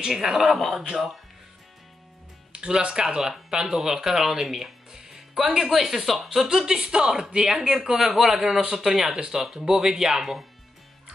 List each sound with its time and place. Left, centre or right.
0.0 s speech: centre
0.6 s a man's voice: centre
0.8 s speech: centre
2.5 s speech: right